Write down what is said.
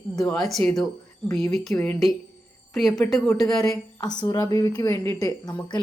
ദുആ ചെയ്തു ബീവിക്ക് വേണ്ടി. പ്രിയപ്പെട്ട കൂട്ടുകാരെ, അസൂറ ബീവിക്ക് വേണ്ടിയിട്ട് നമുക്ക്.